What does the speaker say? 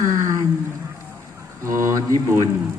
าน ขอนิมนต์